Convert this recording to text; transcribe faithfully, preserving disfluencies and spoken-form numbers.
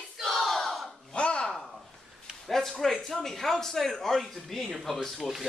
School! Wow! That's great. Tell me, how excited are you to be in your public school today?